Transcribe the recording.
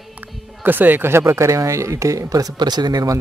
कसं आहे, कशा प्रकारे इथे परिस्थिती निर्माण?